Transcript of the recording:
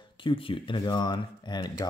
QQ Inagon, and